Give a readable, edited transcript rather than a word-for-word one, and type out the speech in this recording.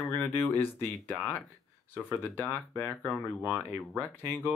What we're going to do is the dock. So for the dock background, we want a rectangle.